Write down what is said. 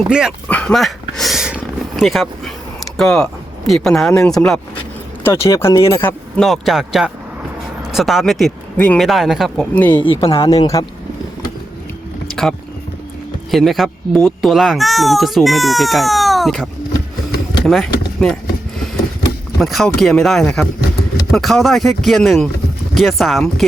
เกลี้ยงมา นี่ครับ ก็อีกปัญหาหนึ่งสำหรับเจ้าเชฟคันนี้นะครับ นอกจากจะสตาร์ทไม่ติดวิ่งไม่ได้นะครับผมนี่อีกปัญหาหนึ่งครับ ครับ เห็นไหมครับบูชตัวล่างผมจะซูมให้ดูใกล้ๆนี่ครับ เห็นไหมเนี่ย มันเข้าเกียร์ไม่ได้นะครับ มันเข้าได้แค่เกียร์1เกียร์3เกียร์